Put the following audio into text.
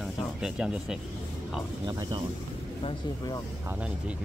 对，这样就 safe。好，你要拍照吗？没关系，不用。好，那你自己。